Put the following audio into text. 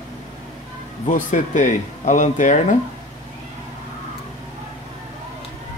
Você tem a lanterna.